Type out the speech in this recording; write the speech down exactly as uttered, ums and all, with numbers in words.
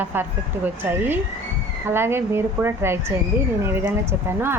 పర్ఫెక్ట్గా వచ్చాయి. అలాగే మీరు కూడా ట్రై చేయండి. నేను ఏ విధంగా చెప్పానో.